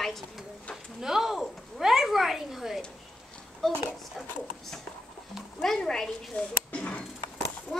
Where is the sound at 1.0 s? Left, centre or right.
Centre.